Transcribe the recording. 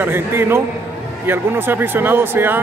Argentino, y algunos aficionados se han